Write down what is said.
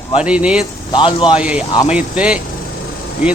வடிநீர் கால்வாயை அமைத்து.